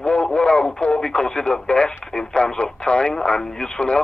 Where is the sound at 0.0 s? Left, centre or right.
Left.